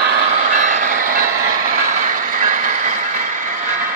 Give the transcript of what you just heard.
(no speech)